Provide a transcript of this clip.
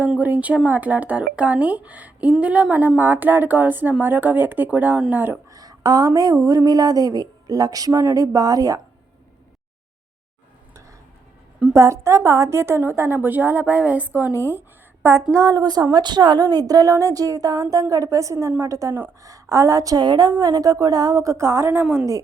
గురించే మాట్లాడతారు. కానీ ఇందులో మనం మాట్లాడుకోవాల్సిన మరొక వ్యక్తి కూడా ఉన్నారు. ఆమె ఊర్మిళాదేవి, లక్ష్మణుడి భార్య. భర్త బాధ్యతను తన భుజాలపై వేసుకొని 14 సంవత్సరాలు నిద్రలోనే జీవితాంతం గడిపేసిందనమాట తను. అలా చేయడం వెనుక కూడా ఒక కారణం ఉంది.